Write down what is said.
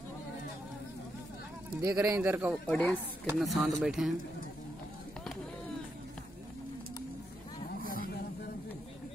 देख रहे हैं इधर का ऑडियंस कितना शांत बैठे हैं।